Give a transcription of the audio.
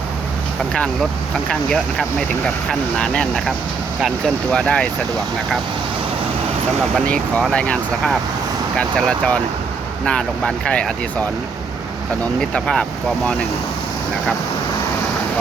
ค่อนข้างรถค่อนข้างเยอะนะครับ ไม่ถึงกับขั้นหนาแน่นนะครับ การเคลื่อนตัวได้สะดวกนะครับ สำหรับวันนี้ขอรายงานสภาพการจราจร หน้าโรงพยาบาลค่ายอดิศร ถนนมิตรภาพกม.1นะครับ